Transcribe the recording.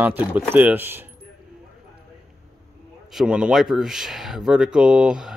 Mounted with this. So when the wiper's vertical,